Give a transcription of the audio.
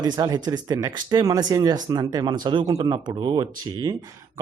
10 సార్లు హెచ్చరిస్తే next day మనసు ఏం చేస్తుందంటే, మనం చదువుకుంటున్నప్పుడు వచ్చి.